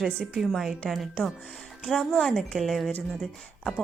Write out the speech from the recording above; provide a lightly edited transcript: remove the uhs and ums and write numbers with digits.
റെസിപ്പിയുമായിട്ടാണ് കേട്ടോ. റമളാനൊക്കെ അല്ലേ വരുന്നത്, അപ്പോൾ